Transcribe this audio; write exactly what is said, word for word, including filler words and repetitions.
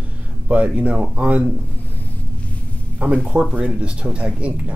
But, you know, on I'm incorporated as Toe Tag Incorporated now.